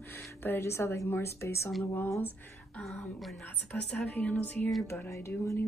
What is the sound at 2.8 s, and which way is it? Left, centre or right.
Speech, centre.